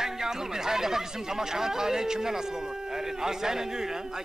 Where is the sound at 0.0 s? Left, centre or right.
Centre.